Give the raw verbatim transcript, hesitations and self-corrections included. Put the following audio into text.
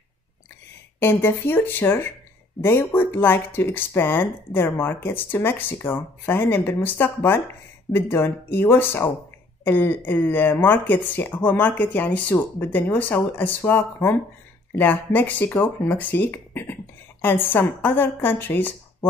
In the future, they would like to expand their markets to Mexico. فهن بالمستقبل بدهم يوسعوا ال markets، هو market يعني سوق، بدهم يوسعوا أسواقهم لمكسيكو، المكسيك، and some other countries.